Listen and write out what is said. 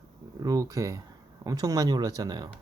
이렇게 엄청 많이 올랐잖아요.